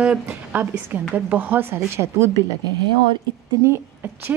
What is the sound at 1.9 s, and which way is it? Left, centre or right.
Speech, right.